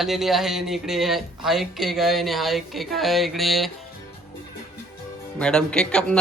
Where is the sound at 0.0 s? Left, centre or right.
Centre.